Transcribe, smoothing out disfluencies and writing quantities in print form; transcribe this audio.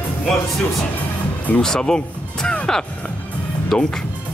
Moi, je sais aussi. Nous savons. Donc.